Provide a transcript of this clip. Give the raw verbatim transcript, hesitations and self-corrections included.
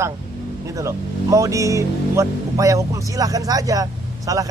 Gitu loh. Mau dibuat upaya hukum silahkan saja. Salah.